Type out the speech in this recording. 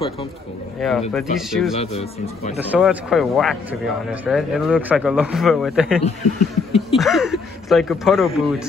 Quite comfortable. Yeah, but these shoes, the leather seems quite the silhouette's quite whack, to be honest, right? It looks like a loafer with it. It's like a puddle boot.